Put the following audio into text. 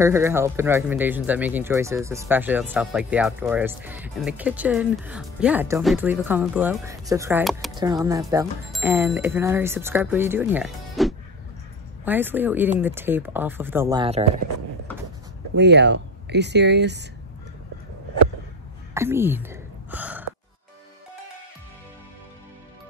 Her help and recommendations on making choices, especially on stuff like the outdoors and the kitchen. Yeah, don't forget to leave a comment below, subscribe, turn on that bell, and if you're not already subscribed, what are you doing here? Why is Leo eating the tape off of the ladder? Leo, are you serious? I mean.